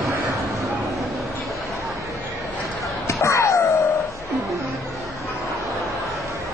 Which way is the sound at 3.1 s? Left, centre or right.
Left.